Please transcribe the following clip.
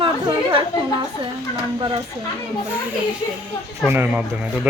মাধ্যমে ভাই ফোন আছে, নাম্বার আছে, নাম্বারে যোগাযোগ করবে। ফোনের মাধ্যমে। তো।